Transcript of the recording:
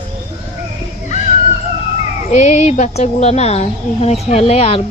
এই বাচ্চাগুলো না এখানে খেলে আর।